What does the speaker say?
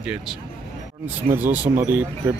చేయొచ్చు. ఫ్రెండ్స్, మీరు చూస్తున్నది.